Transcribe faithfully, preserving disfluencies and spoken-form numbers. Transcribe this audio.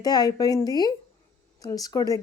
అయితే అయిపోయింది తులసికోట దగ్గర.